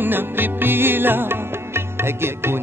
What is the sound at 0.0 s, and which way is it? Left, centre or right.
Music, right.